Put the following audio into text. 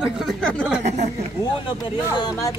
Uno perdió nada más.